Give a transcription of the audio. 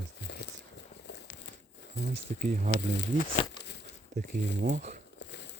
Ось дивіться. Ось такий гарний ліс, такий мох.